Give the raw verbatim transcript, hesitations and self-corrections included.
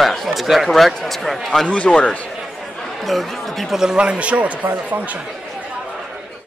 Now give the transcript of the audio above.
Is that That's correct. correct? That's correct. On whose orders? The, the people that are running the show, it's a private function.